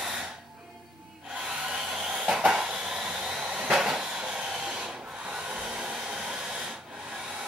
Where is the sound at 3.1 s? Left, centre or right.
Right.